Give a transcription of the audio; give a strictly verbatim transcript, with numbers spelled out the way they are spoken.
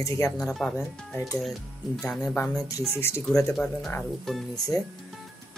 থেকে আপনারা পাবেন। আর এটা ডানে বামে থ্রি সিক্সটি ঘোরাতে পারবেন, আর উপর নিচে।